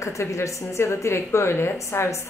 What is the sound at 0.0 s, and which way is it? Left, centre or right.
A woman's voice, left.